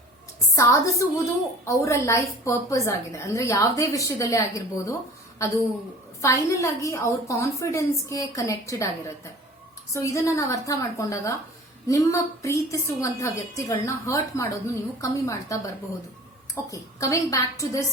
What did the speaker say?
ಸಾಧಿಸುವುದು ಅವರ life purpose ಆಗಿದೆ. ಅಂದ್ರೆ ಯಾವುದೇ ವಿಷಯದಲ್ಲೇ ಆಗಿರ್ಬೋದು, ಅದು ಫೈನಲ್ ಆಗಿ ಅವ್ರ ಕಾನ್ಫಿಡೆನ್ಸ್ಗೆ ಕನೆಕ್ಟೆಡ್ ಆಗಿರುತ್ತೆ. ಸೊ ಇದನ್ನ ನಾವು ಅರ್ಥ ಮಾಡ್ಕೊಂಡಾಗ ನಿಮ್ಮ ಪ್ರೀತಿಸುವಂತಹ ವ್ಯಕ್ತಿಗಳನ್ನ ಹರ್ಟ್ ಮಾಡೋದನ್ನು ನೀವು ಕಮ್ಮಿ ಮಾಡ್ತಾ ಬರಬಹುದು. Okay, coming back to this.